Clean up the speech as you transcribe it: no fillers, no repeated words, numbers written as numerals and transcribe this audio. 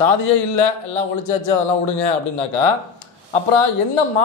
சாதியே இல்லை, எல்லாம் ஒழிச்சாச்சு, அதெல்லாம் விடுங்க அப்படின்னாக்கா அப்புறம் என்ன?